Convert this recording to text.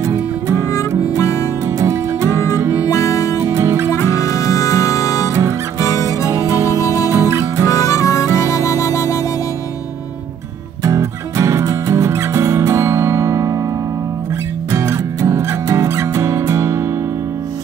(no speech)